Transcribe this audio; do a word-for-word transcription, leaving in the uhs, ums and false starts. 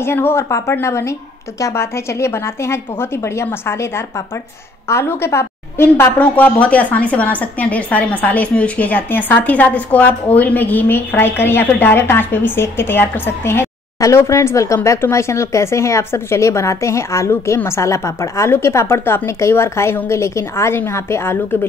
Season हो और पापड़ ना बने तो क्या बात है। चलिए बनाते हैं आज बहुत ही बढ़िया मसालेदार पापड़, आलू के पापड़। इन पापड़ों को आप बहुत ही आसानी से बना सकते हैं, ढेर सारे मसाले इसमें यूज किए जाते हैं। साथ ही साथ इसको आप ऑयल में, घी में फ्राई करें या फिर डायरेक्ट आंच पे भी सेक के तैयार कर सकते हैं। Hello friends, welcome back to my channel. कैसे हैं आप सब? चलिए बनाते हैं आलू के मसाला पापड़। आलू के पापड़ तो आपने कई बार खाए होंगे, लेकिन आज हम यहाँ पे आलू के